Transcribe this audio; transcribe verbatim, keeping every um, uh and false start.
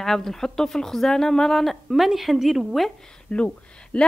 نعاود نحطه في الخزانة، ما رانا ماني حندير والو. لا.